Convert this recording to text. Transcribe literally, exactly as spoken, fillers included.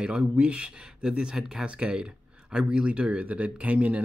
I wish that this had Cascade. I really do, that it came in and